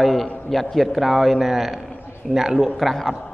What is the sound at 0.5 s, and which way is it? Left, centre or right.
A man's voice, centre.